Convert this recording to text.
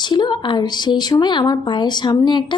ছিল, আর সেই সময় আমার পায়ের সামনে একটা